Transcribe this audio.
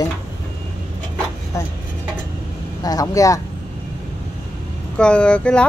Đây. Này không ra. Cái lá.